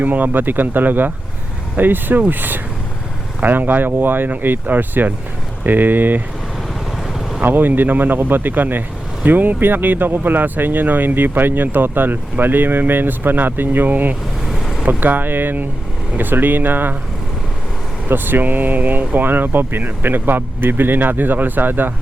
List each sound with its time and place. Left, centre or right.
0.0 s speech: right
7.4 s speech: right
14.4 s vehicle: centre
14.8 s speech: right
18.1 s speech: right